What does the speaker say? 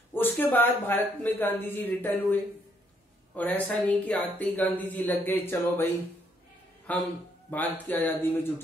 उसके बाद भारत में गांधी जी रिटर्न हुए, और ऐसा नहीं कि आते ही गांधी जी लग गए चलो भाई हम भारत की आजादी में जुट।